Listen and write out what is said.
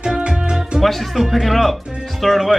Why is she still picking it up? Just throw it away.